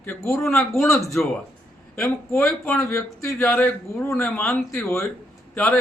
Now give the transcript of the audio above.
કે ગુરુના ગુણ જ જોવા. એમ કોઈ પણ વ્યક્તિ જ્યારે ગુરુને માનતી હોય ત્યારે.